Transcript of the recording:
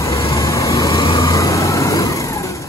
(no speech)